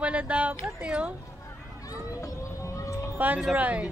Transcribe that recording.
Wala dapat eh, oh. Fun ride.